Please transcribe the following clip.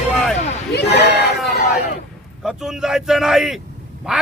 खचून जायचं नाही.